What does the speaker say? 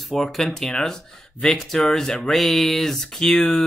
For containers, vectors, arrays, queues.